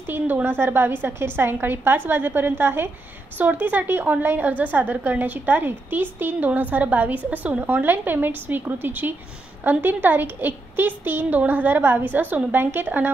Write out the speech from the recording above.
3/2022 अखेर सायंकाळी 5 वाजेपर्यंत आहे. सोडतीसाठी ऑनलाईन अर्ज सादर करण्याची तारीख 30/3/2022 असून ऑनलाईन पेमेंट स्वीकृतीची अंतिम तारीख 31/3/2022 असून बँकेत.